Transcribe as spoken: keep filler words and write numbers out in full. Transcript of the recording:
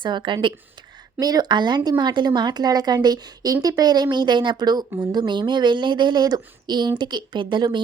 అవ్వకండి. మీరు అలాంటి మాటలు మాట్లాడకండి. ఇంటి పేరే మీదైనప్పుడు ముందు మేమే వెళ్ళేదే లేదు. ఈ ఇంటికి పెద్దలు.